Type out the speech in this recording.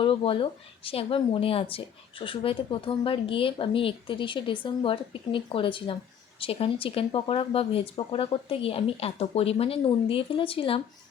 করবো বলো? সে একবার মনে আছে, শ্বশুরবাড়িতে প্রথমবার গিয়ে আমি 31শে ডিসেম্বর পিকনিক করেছিলাম। সেখানে চিকেন পকোড়া বা ভেজ পকোড়া করতে গিয়ে আমি এত পরিমাণে নুন দিয়ে ফেলেছিলাম।